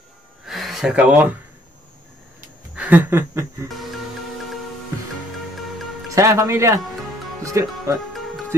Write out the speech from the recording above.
Se acabó. ¿Saben, familia? Estoy